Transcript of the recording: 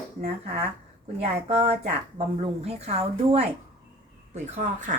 นะคะ คุณยายก็จะบำรุงให้เขาด้วย ปุ๋ยคอกค่ะ